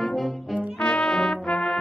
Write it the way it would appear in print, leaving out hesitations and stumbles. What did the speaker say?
(no speech)